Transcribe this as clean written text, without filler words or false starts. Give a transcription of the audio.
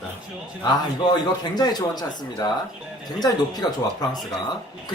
아, 이거 굉장히 좋은 찬스입니다. 굉장히 높이가 좋아, 프랑스가.